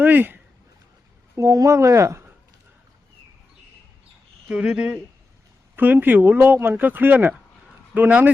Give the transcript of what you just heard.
ฮ้ย งงมากเลยอ่ะ อยู่ดีๆ พื้นผิวโลกมันก็เคลื่อนอ่ะ ดูน้ำใน